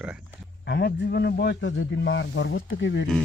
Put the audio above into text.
আমার জীবনে ভয় তো যেদিন মার গর্ভ থেকে বেরিয়ে।